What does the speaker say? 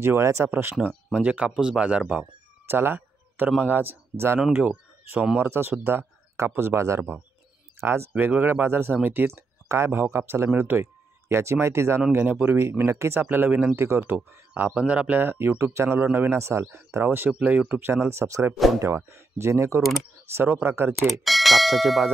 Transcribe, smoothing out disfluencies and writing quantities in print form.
जिव्हाळ्याचा प्रश्न म्हणजे कापूस बाजारभाव. चला तर मग आज जाणून घेऊ सोमवारचा सुद्धा कापूस बाजारभाव. आज वेगवेगळ्या बाजार समितीत काय भाव कापसाला मिळतोय याची माहिती जाणून घेण्यापूर्वी मी नक्कीच आपल्याला विनंती करतो, आपण जर आपल्या यूट्यूब चॅनलवर नवीन असाल तर अवश्य आपलं YouTube channel subscribe करून ठेवा, जेणेकरून सर्व प्रकारचे कापसाचे बाजार.